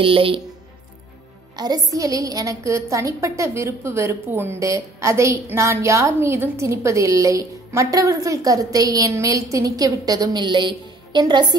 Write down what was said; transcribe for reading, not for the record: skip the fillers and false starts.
இல்லை. அரசியலில் எனக்கு தனிப்பட்ட விருப்பு வெறுப்பு உண்டு. அதை நான் யார் மீதும் திணிப்பது இல்லை. மற்றவர்கள் கருத்தை என் மேல் திணிக்க விட்டதும் இல்லை. என்.